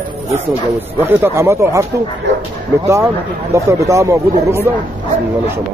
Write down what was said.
لسه متجوز. واخد تطعيماته وحاجته؟ متطعم، الدفتر بتاعه موجود والرخصه. بسم الله ما شاء الله.